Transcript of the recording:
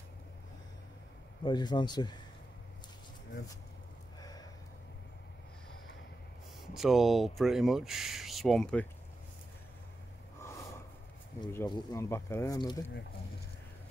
Where do you fancy? Yeah. It's all pretty much swampy. We'll just have a look round the back of there maybe. Yeah.